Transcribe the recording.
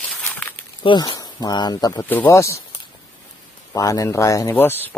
Mantap betul bos. Panen raya ini bos.